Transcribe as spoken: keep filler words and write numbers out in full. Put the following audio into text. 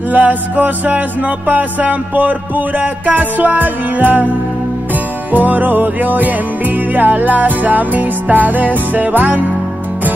Las cosas no pasan por pura casualidad. Por odio y envidia las amistades se van.